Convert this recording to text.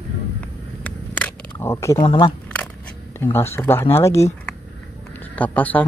Oke teman-teman, tinggal sebelahnya lagi kita pasang.